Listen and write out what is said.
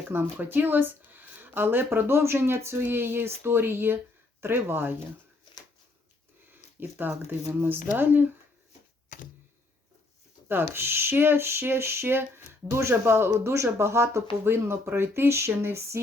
Нам хотілося, але продовження цієї історії триває. І так, дивимось далі. Так, ще дуже, дуже багато повинно пройти, ще не всі.